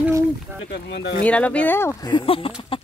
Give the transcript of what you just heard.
Mira los videos.